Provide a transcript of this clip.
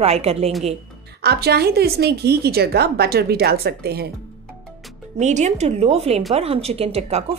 Fry कर लेंगे। आप चाहें तो इसमें घी की जगह बटर भी डाल सकते हैं। Medium to low flame पर हम चिकन टिक्का को